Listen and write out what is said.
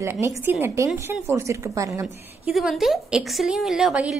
Next இந்த tension force இருக்கு பாருங்க, இது வந்து எக்ஸ்லையும் இல்லை ஒய்லையும்.